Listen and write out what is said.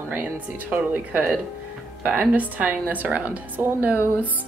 Reins, you totally could. But I'm just tying this around his little nose.